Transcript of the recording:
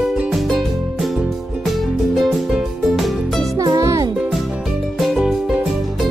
Kiss na, Han.